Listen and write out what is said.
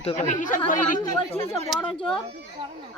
আমি বলছি যে বড় জোর।